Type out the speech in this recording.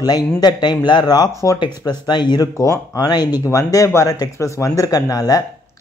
இந்த டைமில் Rockford express தான் இருக்கும். ஆனால் இன்றைக்கி வந்தே பாரத் எக்ஸ்பிரஸ் வந்திருக்கறனால.